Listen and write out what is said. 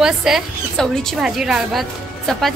बस आहे, चवळीची भाजी, डाळ भात, चपाती.